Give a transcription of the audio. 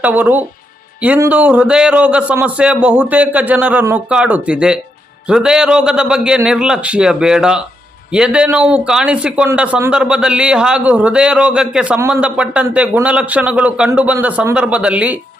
ಅವರು, ಇಂದು ಹೃದಯ ರೋಗ ಸಮಸ್ಯೆ ಬಹುತೇಕ ಜನರನ್ನು ಕಾಡುತ್ತಿದೆ. ಹೃದಯ ರೋಗದ ಬಗ್ಗೆ ನಿರ್ಲಕ್ಷ್ಯ ಬೇಡ. ಎದೆ ನೋವು ಕಾಣಿಸಿಕೊಂಡ ಸಂದರ್ಭದಲ್ಲಿ ಹಾಗೂ ಹೃದಯ ರೋಗಕ್ಕೆ ಸಂಬಂಧಪಟ್ಟಂತೆ ಗುಣಲಕ್ಷಣಗಳು ಕಂಡುಬಂದ ಸಂದರ್ಭದಲ್ಲಿ.